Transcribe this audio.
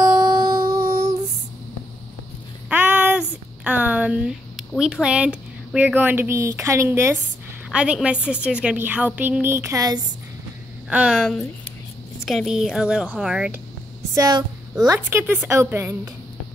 As we planned, we are going to be cutting this. I think my sister's going to be helping me because it's going to be a little hard. So let's get this opened.